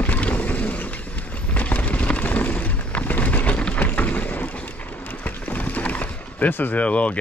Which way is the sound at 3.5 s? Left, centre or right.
Left.